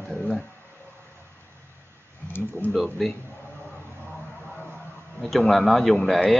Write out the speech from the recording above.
Thử coi, nó cũng được đi. Nói chung là nó dùng để.